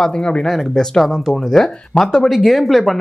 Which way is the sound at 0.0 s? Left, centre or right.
Centre.